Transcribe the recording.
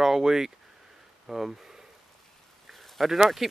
All week. I do not keep